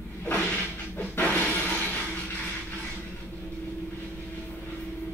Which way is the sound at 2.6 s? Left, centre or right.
Left.